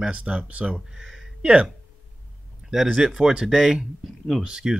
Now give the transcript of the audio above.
Messed up. So yeah, that is it for today. Oh, excuse